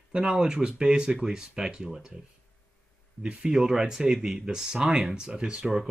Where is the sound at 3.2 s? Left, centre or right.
Centre.